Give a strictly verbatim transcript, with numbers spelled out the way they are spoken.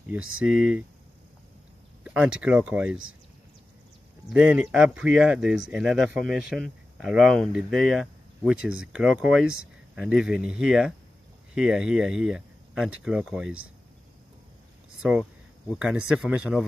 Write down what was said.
You see anti-clockwise. Then up here there is another formation around there which is clockwise, and even here, here, here, here, anti-clockwise. So we can see formation of